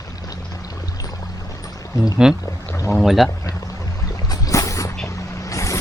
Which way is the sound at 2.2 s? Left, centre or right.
Centre.